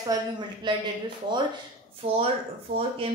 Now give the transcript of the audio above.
Why we multiplied it with 4. 4 came.